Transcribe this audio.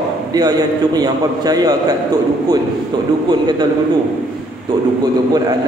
Dia yang curi. Hampa percaya kat tok dukun. Tok dukun kata lagu tu. Tok dukun tu pun anak.